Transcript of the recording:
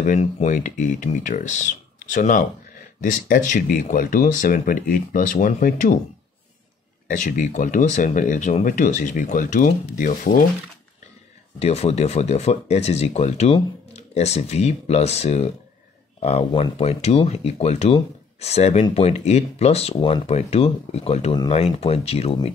7.8 meters. So now this h should be equal to 7.8 plus 1.2. H should be equal to 7.8 plus 1.2. So it should be equal to, therefore h is equal to SV plus 1.2 equal to 7.8 plus 1.2 equal to 9.0 meters.